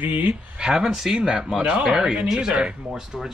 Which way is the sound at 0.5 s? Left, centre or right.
Centre.